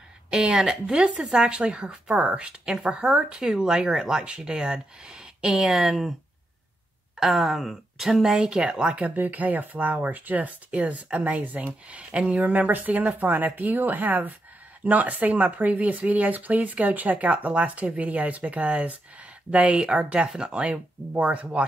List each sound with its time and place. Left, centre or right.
0.3 s a woman's voice: centre
7.2 s speech: centre
9.0 s a woman's voice: right
12.4 s a woman's voice: right